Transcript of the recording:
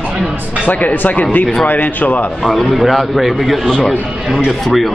It's like a deep fried enchilada. All right, without gravy. Let me get three of